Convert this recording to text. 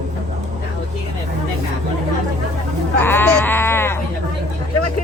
โอเคกันเลยผมแต่งหน้าก่อน ค่ะ แต่ว่า